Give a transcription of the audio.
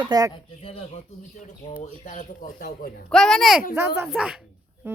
থাক। কই মানে যা যা যা।